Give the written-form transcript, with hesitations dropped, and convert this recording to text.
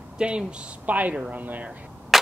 Damn spider on there.